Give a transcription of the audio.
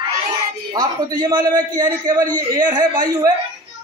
आपको तो ये मालूम है कि यानी केवल ये एयर है, वायु है।